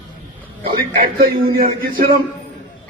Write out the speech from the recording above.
কালি একটা ইউনিয়ন গিয়েছিলাম।